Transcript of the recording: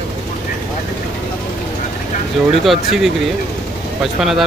जोड़ी तो अच्छी दिख रही है। 55,000।